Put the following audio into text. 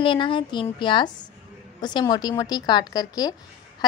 लेना है 3 प्याज, उसे मोटी मोटी काट करके।